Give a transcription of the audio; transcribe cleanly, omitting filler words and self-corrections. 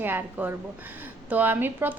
Share করব। তো আমি প্রথম।